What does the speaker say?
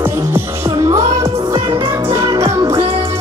Schon morgens, wenn der Tag anbricht.